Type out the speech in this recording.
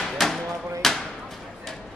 Ya no va por ahí.